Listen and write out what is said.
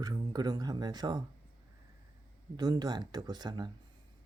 그릉그릉 하면서 눈도 안 뜨고서는.